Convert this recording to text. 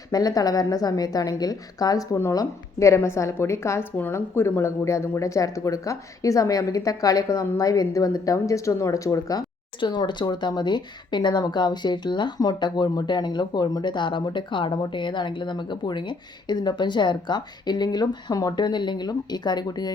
മെല്ലെ തള വരുന്ന സമയത്താണെങ്കിൽ 1/4 സ്പൂണോളം ഗരം മസാലപ്പൊടി, 1/4 സ്പൂണോളം കുരുമുളക് പൊടി അതും കൂടെ ചേർത്ത് കൊടുക്കുക. ഈ സമയമാകുമ്പോഴേക്കും തക്കാളിയൊക്കെ നന്നായി വെന്ത് വന്നിട്ടാവും. ജസ്റ്റ് ഒന്ന് ഉടച്ചു കൊടുക്കുക. ജസ്റ്റ് ഒന്ന് ഉടച്ചു കൊടുത്താൽ മതി. പിന്നെ നമുക്ക് ആവശ്യമായിട്ടുള്ള മുട്ട, കോഴിമുട്ടയാണെങ്കിലും കോഴിമുട്ട, താറാമുട്ട, കാടമുട്ട ഏതാണെങ്കിലും നമുക്ക് പുഴുങ്ങി ഇതിന്റെ ഒപ്പം ചേർക്കാം. ഇല്ലെങ്കിലും മുട്ടയൊന്നും ഇല്ലെങ്കിലും ഈ കറി കൂട്ടി.